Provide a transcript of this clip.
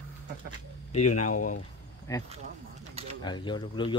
Đi đường nào em? À, vô.